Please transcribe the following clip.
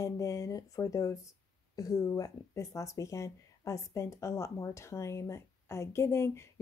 And then for those who this last weekend spent a lot more time giving,